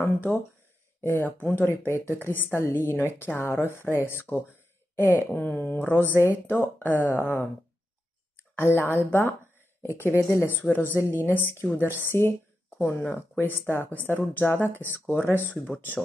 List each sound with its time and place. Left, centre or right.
1.0 s speech: left
8.5 s speech: left